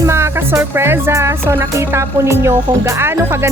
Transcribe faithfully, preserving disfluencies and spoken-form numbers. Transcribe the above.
Mga kasorpresa, so nakita po ninyo kung gaano kaganda.